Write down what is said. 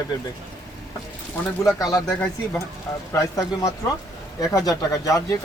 টাইপের ব্যাগ। অনেকগুলা কালার দেখাইছি, প্রাইস থাকবে মাত্র 1000 টাকা। যার যে।